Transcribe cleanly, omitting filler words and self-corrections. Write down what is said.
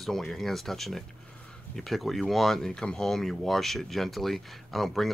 Don't want your hands touching it. You pick what you want, and you come home, you wash it gently. I don't bring